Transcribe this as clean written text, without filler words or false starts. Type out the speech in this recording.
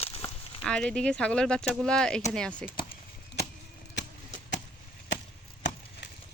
আর এদিকে ছাগলের বাচ্চাগুলা এখানে আছে।